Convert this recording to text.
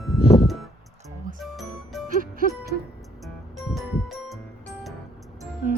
더워가지고.